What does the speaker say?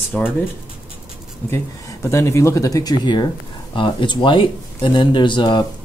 Started. Okay, but then if you look at the picture here, it's white, and then there's a